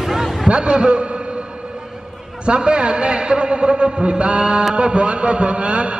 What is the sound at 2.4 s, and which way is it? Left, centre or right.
A man's voice, right.